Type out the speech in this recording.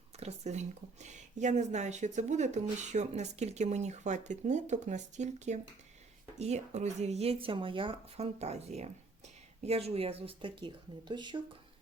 Красивенько. Я не знаю, що це буде, тому що наскільки мені хватить ниток, настільки і розів'ється моя фантазія. В'яжу я з ось таких ниточок.